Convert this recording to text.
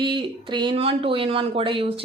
3 in 1, 2 in 1 కూడా use.